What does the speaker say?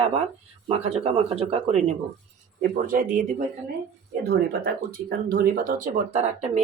আবার মাখাজোকা মাখাজোকা করে নেব। এ পর্যায়ে দিয়ে দিব এখানে ধনে পাতা কুচি, কারণ ধনে পাতা হচ্ছে ভর্তার একটা।